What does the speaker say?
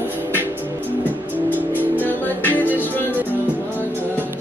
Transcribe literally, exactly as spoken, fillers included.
And now my digits running out my glass.